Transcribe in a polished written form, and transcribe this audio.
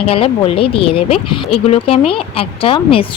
গেলে বললেই দিয়ে দেবে। এগুলোকে আমি একটা